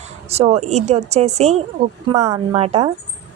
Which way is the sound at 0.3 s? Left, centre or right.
Right.